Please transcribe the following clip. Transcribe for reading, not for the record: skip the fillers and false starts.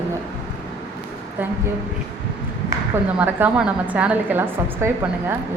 Thank you. கொஞ்சம் மறக்காமல் நம்ம சேனலுக்கெல்லாம் சப்ஸ்கிரைப் பண்ணுங்கள்.